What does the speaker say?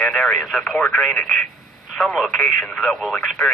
And areas of poor drainage. Some locations that will experience